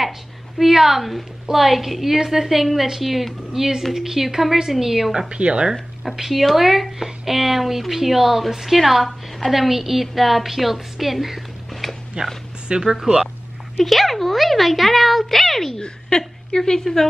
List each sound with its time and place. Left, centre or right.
0.6 s a woman's voice: centre
5.3 s speech: right
6.1 s a woman's voice: centre
11.8 s a sound: centre
12.6 s speech: right
13.8 s a child's voice: centre
15.7 s speech: left